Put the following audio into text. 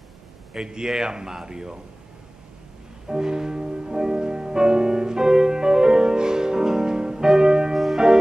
E die a Mario.